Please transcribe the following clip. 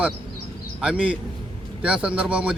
आम्ही त्या संदर्भामध्ये.